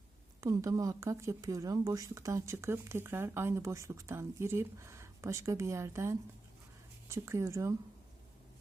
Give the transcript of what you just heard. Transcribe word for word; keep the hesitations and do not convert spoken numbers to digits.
Bunu da muhakkak yapıyorum. Boşluktan çıkıp tekrar aynı boşluktan girip başka bir yerden çıkıyorum.